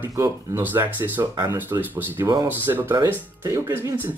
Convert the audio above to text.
Nos da acceso a nuestro dispositivo. Vamos a hacerlo otra vez. Te digo que es bien sencillo.